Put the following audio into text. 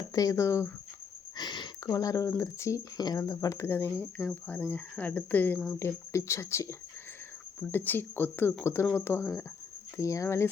அடுத்து ஏதோ கோளாறு வந்துருச்சு, யாரும் தப்பாக எடுத்துக்காதீங்க. பாருங்கள், அடுத்து மம்முட்டியை பிடிச்சாச்சு. பிடிச்சி கொத்து கொத்துன்னு கொத்துவாங்க. இது என் வேலையும்.